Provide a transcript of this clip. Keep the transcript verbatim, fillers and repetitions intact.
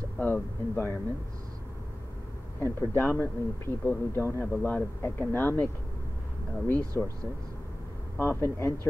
Of environments, and predominantly people who don't have a lot of economic uh, resources, often enter.